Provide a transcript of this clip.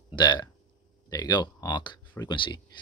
There you go, arc frequency.